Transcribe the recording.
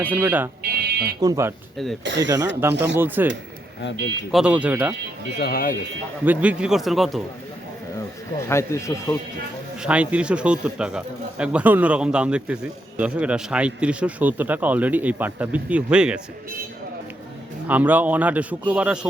আছেন বেটা? কোন পাট? এটা না? দাম টাম বলছে? হ্যাঁ, বলছি। কত বলছে বেটা? বেচা হয়ে গেছে। বিক্রি করছেন কত? 3770। 3770 টাকা। একবার অন্যরকম দাম দেখতেছি দর্শক। এটা 3770 টাকা অলরেডি এই পাটটা বিক্রি হয়ে গেছে। আমরা অনহাটে শুক্রবার আর।